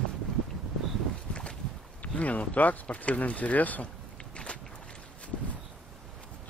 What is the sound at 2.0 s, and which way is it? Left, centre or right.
Speech, left.